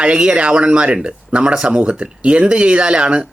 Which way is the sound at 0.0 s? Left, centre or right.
Centre.